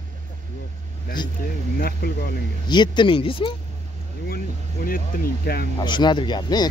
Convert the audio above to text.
Yo'q, naqd pulga olingan. 7000 deysizmi? 17 ming kam. Ha, shunaqa deb gapiring.